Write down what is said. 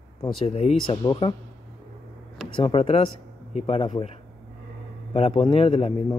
Entonces de ahí se afloja, hacemos para atrás y para afuera, para poner de la misma